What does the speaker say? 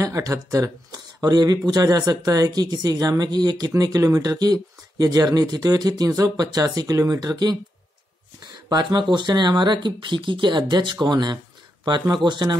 78। और ये भी पूछा जा सकता है कि किसी एग्जाम में कि ये कितने किलोमीटर की ये जर्नी थी, तो ये थी 385 किलोमीटर की। पांचवा क्वेश्चन है हमारा कि फीकी के अध्यक्ष कौन है। पांचवा क्वेश्चन है।